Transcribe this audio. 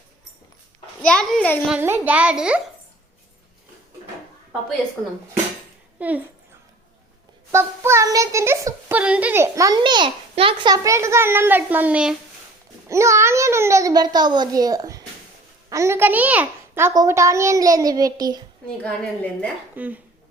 Daddy ఉండదు mummy, daddy. పప్పు చేసుకుందాం. పప్పు ఆమ్లెట్ తింటే సూపర్ ఉంటుంది మమ్మీ. నాకు సపరేట్గా అన్నం పెట్టు మమ్మీ. నువ్వు ఆనియన్ ఉండేది పెడతావు అది, అందుకని నాకు ఒకటి ఆనియన్ లేనిది పెట్టి. నీకు ఆనియన్ లేదే?